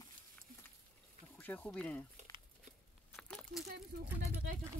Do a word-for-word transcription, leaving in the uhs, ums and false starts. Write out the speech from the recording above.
خوشه خوبی نه. خوشه مثل خونه دیگه.